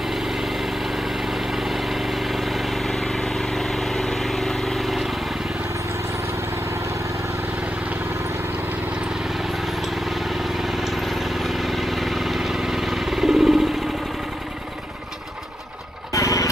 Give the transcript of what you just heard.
(no speech)